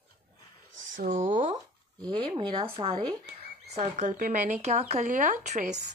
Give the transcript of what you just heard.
सो ये मेरा सारे सर्कल पे मैंने क्या कर लिया, ट्रेस।